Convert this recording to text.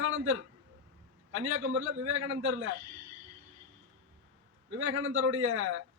விவேகானந்தர் கன்னியாகுமரியில விவேகானந்தருடைய.